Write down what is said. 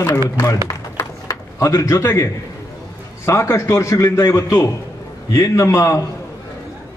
ನಾವು ಇವತ್ತು ಮಾಡಿದ್ವಿ. ಅದ್ರ ಜೊತೆಗೆ ಸಾಕಷ್ಟು ವರ್ಷಗಳಿಂದ ಇವತ್ತು ಏನ್ ನಮ್ಮ